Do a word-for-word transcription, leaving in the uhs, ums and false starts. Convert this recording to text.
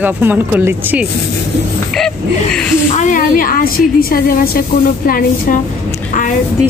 অপমান করে নিচ্ছি। আরে আমি আসি দিশাদের বাসায় কোনো প্ল্যানিং ছাড়া, আর।